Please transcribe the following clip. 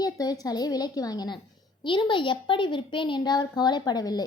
தொழிற்சாலையை விலைக்கு வாங்கினான். இரும்பை எப்படி விற்பேன் என்று அவர் கவலைப்படவில்லை.